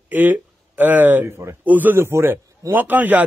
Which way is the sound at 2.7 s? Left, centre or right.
Right.